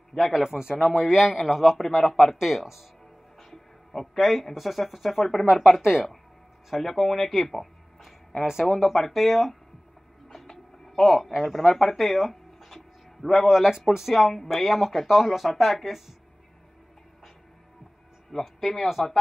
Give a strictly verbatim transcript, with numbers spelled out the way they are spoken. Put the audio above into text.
ya que le funcionó muy bien en los dos primeros partidos. Ok, entonces ese fue el primer partido. Salió con un equipo. En el segundo partido, o en el primer partido, luego de la expulsión, veíamos que todos los ataques, los tímidos ataques,